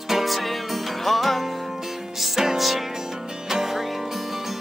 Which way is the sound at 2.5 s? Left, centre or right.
Centre.